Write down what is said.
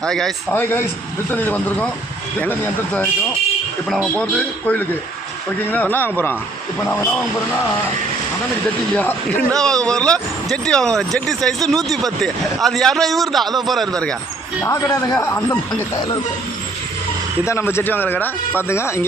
Hi guys. Hi guys, திருத்தணியில் வந்திருக்கோம். Tiruttani entrance ஆகிட்டோம். இப்போ நம்ம போகிறது கோயிலுக்கு, ஓகேங்களா? என்ன வாங்க போகிறோம்? இப்போ நம்ம என்ன வாங்க போகிறோம்னா, அண்ணனுக்கு ஜட்டி இல்லையா? என்ன வாங்க போகிறோம்? ஜெட்டி வாங்க போகிறோம். ஜெட்டி சைஸு 110. அது யாருன்னா இவர் தான். அதை போகிறாரு பாருங்க. நான் கிடையாதுங்க, அண்ணன் தாங்க. இதுதான் நம்ம ஜெட்டி வாங்குற கடை. பார்த்துங்க இங்கே.